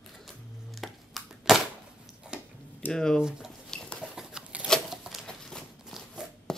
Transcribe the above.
Go.